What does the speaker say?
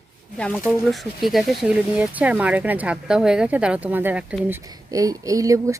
জামা কাপড়গুলো শুকিয়ে গেছে, সেগুলো নিয়ে যাচ্ছে। আর মার এখানে ঝাড়টা হয়ে গেছে। দাঁড়াও তোমাদের একটা জিনিস, এই লেবু।